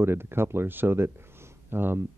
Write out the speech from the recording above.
The coupler, so that